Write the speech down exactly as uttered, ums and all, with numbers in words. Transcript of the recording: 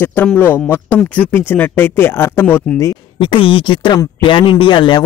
చిత్రంలో మొత్తం చూపించినట్టయితే అర్థమవుతుంది. ఇక ఈ చిత్రం pan India level.